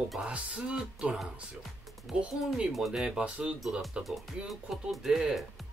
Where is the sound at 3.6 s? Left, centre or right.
Centre.